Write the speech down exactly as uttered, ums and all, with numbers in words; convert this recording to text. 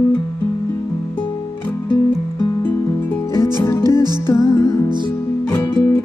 It's the distance.